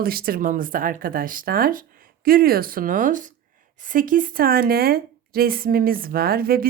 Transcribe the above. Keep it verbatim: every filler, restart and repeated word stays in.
Alıştırmamızda arkadaşlar görüyorsunuz sekiz tane resmimiz var ve biz